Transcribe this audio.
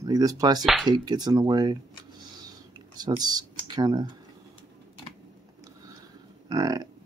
Like this plastic tape gets in the way. So that's kind of... Alright.